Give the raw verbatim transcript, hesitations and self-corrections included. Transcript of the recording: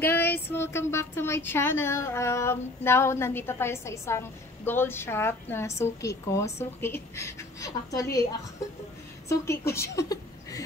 Guys, welcome back to my channel. Um, now, nandito tayo sa isang gold shop na suki ko. Suki. Actually, ako, suki ko siya.